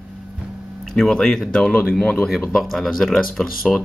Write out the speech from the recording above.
لوضعية ال downloading mode، وهي بالضغط على زر أسفل الصوت.